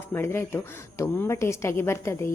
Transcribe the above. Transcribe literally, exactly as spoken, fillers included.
ಮಾಡಿದರೆ ಆಯಿತು. ತುಂಬ ಟೇಸ್ಟಾಗಿ ಬರ್ತದೆ.